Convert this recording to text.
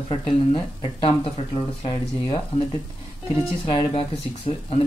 ഫ്രെട്ടിൽ നിന്ന് എട്ടാമത്തെ ഫ്രെട്ടിലോട്ട് സ്ലൈഡ് ചെയ്യുക. എന്നിട്ട് തിരിച്ച് സ്ലൈഡ് ബാക്ക് 6. എന്നിട്ട്.